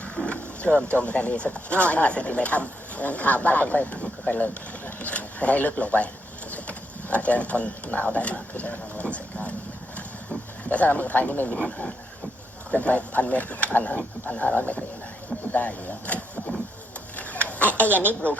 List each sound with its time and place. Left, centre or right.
0.2 s a sound: left
0.7 s speech: centre
1.0 s speech: left
9.1 s vehicle: left
10.7 s speech: left
12.7 s speech: left
17.2 s a sound: left